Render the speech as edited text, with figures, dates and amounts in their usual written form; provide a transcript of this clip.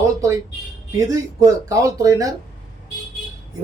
காவல்துறை மீது காவல்துறையினர்.